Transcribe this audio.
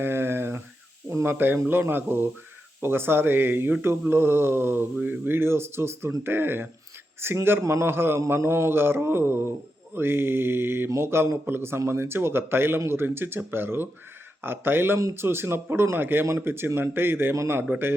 ఉన్న టైంలో నాకు ఒకసారి యూట్యూబ్లో వీడియోస్ చూస్తుంటే సింగర్ మనో గారు ఈ మోకాలు నొప్పులకు సంబంధించి ఒక తైలం గురించి చెప్పారు. ఆ తైలం చూసినప్పుడు నాకేమనిపించిందంటే ఇదేమన్నా.